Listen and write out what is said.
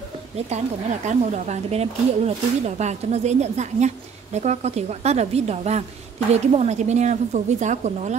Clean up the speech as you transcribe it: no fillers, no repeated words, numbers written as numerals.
Đấy, cán của nó là cán màu đỏ vàng thì bên em ký hiệu luôn là tua vít đỏ vàng cho nó dễ nhận dạng nhá. Đấy, các bác có thể gọi tắt là vít đỏ vàng. Thì về cái bộ này thì bên em đang phân phối với giá của nó là.